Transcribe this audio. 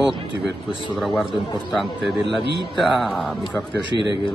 Per questo traguardo importante della vita. Mi fa piacere che